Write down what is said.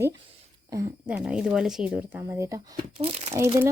ഇതാണ് ഇതുപോലെ ചെയ്ത് കൊടുത്താൽ മതി കേട്ടോ. അപ്പോൾ ഇതിൽ.